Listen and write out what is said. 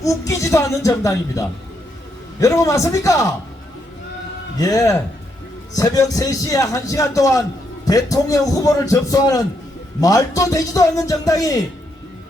웃기지도 않는 정당입니다. 여러분 맞습니까? 예. 새벽 3시에 1시간 동안 대통령 후보를 접수하는 말도 되지도 않는 정당이.